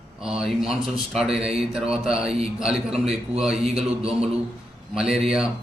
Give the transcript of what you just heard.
ఈ monsoon start అయినాయి. తర్వాత ఈ గాలికాలంలో ఎక్కువ ఈగలు, దోమలు, మలేరియా.